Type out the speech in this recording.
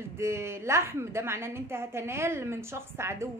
لحم، ده معناه ان انت هتنال من شخص عدو.